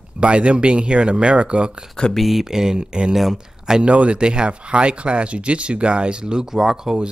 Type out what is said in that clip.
By them being here in America, Khabib and them, I know that they have high-class jiu-jitsu guys. Luke Rockhold.